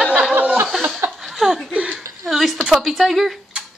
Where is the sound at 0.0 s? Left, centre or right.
Right.